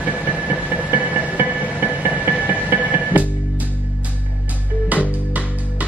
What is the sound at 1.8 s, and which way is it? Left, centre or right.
Music, right.